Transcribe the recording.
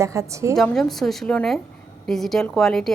দেখাচ্ছি। জমজম সুইস লোনের digital quality.